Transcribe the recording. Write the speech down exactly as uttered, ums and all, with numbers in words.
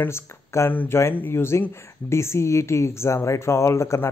Can join using D C E T exam, right, from all the Karnataka.